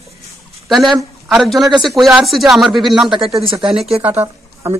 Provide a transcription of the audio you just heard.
তাই আরেকজনের কাছে কই আসছে যে আমার বেবির নামটা কেটে দিছে, তাই কে কাটার? আমি।